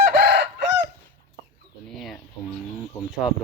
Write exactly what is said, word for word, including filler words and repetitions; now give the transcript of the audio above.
ตัวนี้ผมผมชอบ